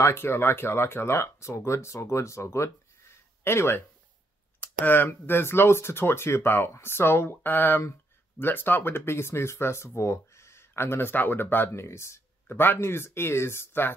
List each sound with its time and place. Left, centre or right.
0.0 s speech: left